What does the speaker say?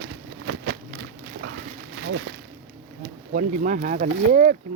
เอา คนที่มาหากันอีก